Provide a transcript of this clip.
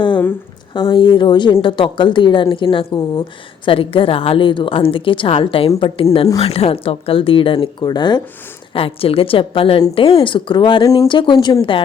ఈరోజు ఏంటో తొక్కలు తీయడానికి నాకు సరిగ్గా రాలేదు, అందుకే చాలా టైం పట్టిందనమాట తొక్కలు తీయడానికి కూడా. యాక్చువల్గా చెప్పాలంటే శుక్రవారం నుంచే కొంచెం తేడా.